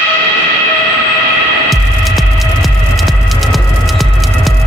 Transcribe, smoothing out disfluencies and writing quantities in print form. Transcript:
(no speech)